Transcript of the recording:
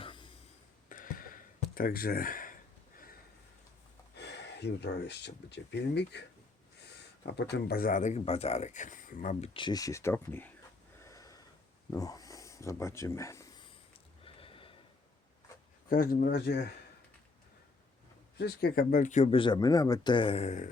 Także jutro jeszcze będzie filmik, a potem bazarek, bazarek. Ma być 30 stopni. No, zobaczymy. W każdym razie wszystkie kabelki obierzemy, nawet te.